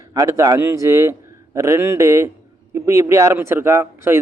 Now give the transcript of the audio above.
அடுத்து 5, 2, இப்படி இப்படி ஆரம்பிச்சிருக்கா. ஸோ.